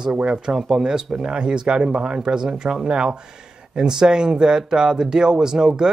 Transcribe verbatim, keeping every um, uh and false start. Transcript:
Away of Trump on this, but now he's got him behind President Trump now, and saying that uh, the deal was no good.